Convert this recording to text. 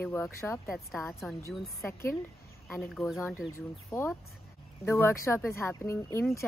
Workshop that starts on June 2nd and it goes on till June 4th. The workshop is happening in